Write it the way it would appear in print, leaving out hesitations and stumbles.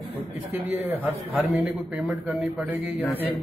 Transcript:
तो इसके लिए हर महीने कोई पेमेंट करनी पड़ेगी या एक?